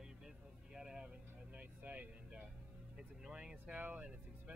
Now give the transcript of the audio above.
Your business, you gotta have a nice site, and it's annoying as hell, and it's expensive.